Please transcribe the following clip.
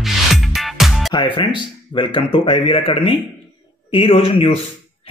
Hi friends, welcome to IVL Academy. ఈరోజు news.